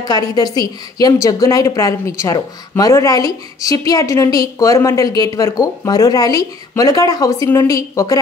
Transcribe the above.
కార్యదర్శి ఎం జగ్గునాయుడు ప్రారంభించారు. మరో rally ship yard నుండి కోరమండల్ గేట్ వరకు, మరో ర్యాలీ ములగాడ హౌసింగ్ నుండి ఒక